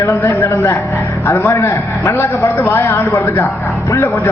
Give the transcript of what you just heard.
இடம் தான் இந்த இடம் தான். அது மாதிரி மல்லாக்க படுத்து வாயை ஆண்டு படுத்துட்டான். புள்ள கொஞ்சம்.